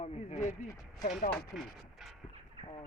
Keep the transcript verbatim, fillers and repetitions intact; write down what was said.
Biz verdik kendi altın.